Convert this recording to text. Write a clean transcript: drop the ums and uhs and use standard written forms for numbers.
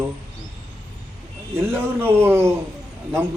ಎಲ್ಲಾದರೂ ನಾವು ನಮ್ಮ.